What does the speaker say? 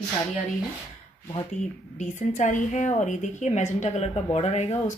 साड़ी आ रही है, बहुत ही डिसेंट साड़ी है। और ये देखिए मैजेंटा कलर का बॉर्डर आएगा। उस।